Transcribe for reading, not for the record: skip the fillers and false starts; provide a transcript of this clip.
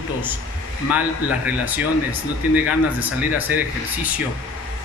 Mal las relaciones, no tiene ganas de salir a hacer ejercicio.